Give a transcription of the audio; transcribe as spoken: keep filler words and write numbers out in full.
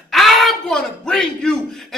I'm going to bring you.